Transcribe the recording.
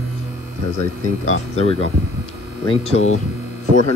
Because I think, there we go. Linktool, 400.